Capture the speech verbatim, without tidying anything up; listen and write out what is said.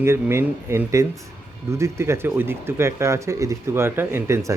এর main entrance দুদিক থেকে আছে, ওই দিক থেকে একটা আছে, এদিক থেকেও একটা এন্ট্রেন্স আছে।